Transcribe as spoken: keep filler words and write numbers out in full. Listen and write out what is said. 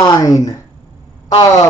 Of